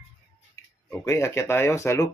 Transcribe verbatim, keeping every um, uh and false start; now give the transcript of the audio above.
Okay, akyat tayo sa loop.